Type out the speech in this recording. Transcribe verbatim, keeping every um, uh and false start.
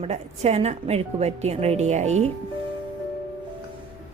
നമ്മുടെ ചേന മെഴുക്ക് പറ്റിയും റെഡിയായി.